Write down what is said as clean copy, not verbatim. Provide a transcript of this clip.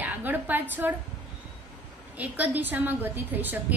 આગળ પાછળ એક જ દિશામાં ગતિ થઈ શકે.